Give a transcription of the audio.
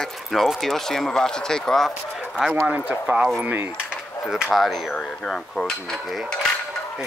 No, he'll see I'm about to take off. I want him to follow me to the potty area. Here I'm closing the gate. Hey.